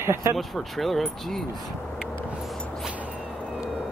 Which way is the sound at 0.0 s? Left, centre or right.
Right.